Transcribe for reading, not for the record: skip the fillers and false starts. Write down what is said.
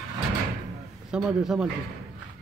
संभाल संभाल के।